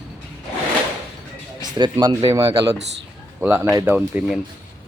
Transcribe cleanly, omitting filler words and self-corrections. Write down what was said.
Straight monthly, mga kalods. Wala na down payment.